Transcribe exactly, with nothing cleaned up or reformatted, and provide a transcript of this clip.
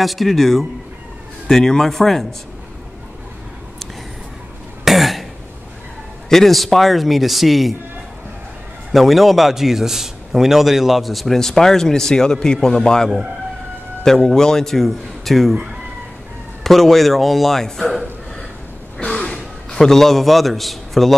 Ask you to do, then you're my friends. It inspires me to see, now we know about Jesus, and we know that he loves us, but it inspires me to see other people in the Bible that were willing to, to put away their own life for the love of others, for the love